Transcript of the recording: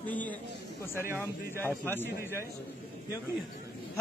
नहीं है, उनको सरेआम दी जाए, फांसी दी जाए, क्योंकि।